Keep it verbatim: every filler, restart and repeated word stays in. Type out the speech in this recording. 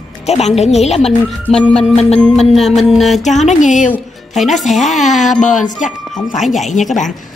Các bạn đừng nghĩ là mình mình mình mình mình mình mình, mình cho nó nhiều thì nó sẽ bền chắc, không phải vậy nha các bạn.